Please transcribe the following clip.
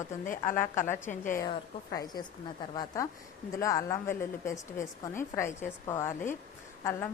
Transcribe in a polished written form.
అవుతుంది. అలా colour change అయ్యే వరకు ఫ్రై చేసుకున్న తర్వాత ఇందులో అల్లం వెల్లుల్లి పేస్ట్ వేసుకొని ఫ్రై చేసుకోవాలి. అల్లం.